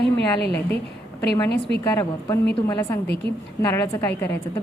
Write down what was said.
मिळालेलं आहे ते प्रेमाने स्वीकारावं. पण मी तुम्हाला सांगते की नारळाचं काय करायचं तर.